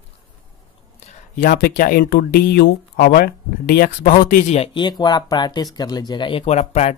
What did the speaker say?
यहाँ पे क्या into du over dx। बहुत ईजी है, एक बार आप प्रैक्टिस कर लीजिएगा, एक बार आप।